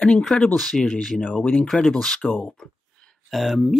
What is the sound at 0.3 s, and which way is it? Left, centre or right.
Speech, centre.